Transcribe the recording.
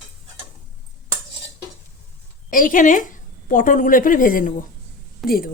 এইখানে পটলগুলো এরপরে ভেজে নেব, দিয়ে দেবো।